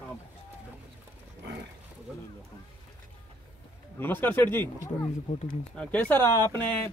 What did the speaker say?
नमस्कार सेठ जी, कैसा रहा आपने?